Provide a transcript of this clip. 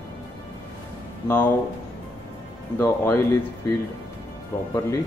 Now the oil is filled properly.